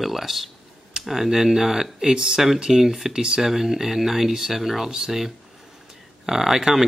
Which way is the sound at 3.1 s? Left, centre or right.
Right.